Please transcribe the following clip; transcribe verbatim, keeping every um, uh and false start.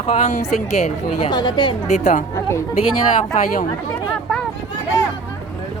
Ako ang single, kuya. Dito. Okay. Bigyan niyo na lang ako payong.